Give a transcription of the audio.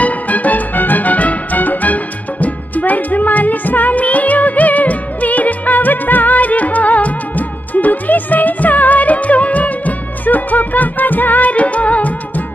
वर्धमान स्वामी युग वीर अवतार हो, दुखी संसार तुम सुखों का आधार हो।